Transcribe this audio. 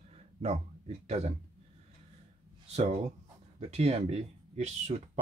No, it doesn't. So the TMB, it should